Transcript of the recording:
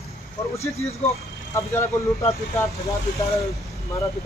और उसी चीज़ को अब जरा को लूटा पीटा, ठगा पीटा, मारा पीटा।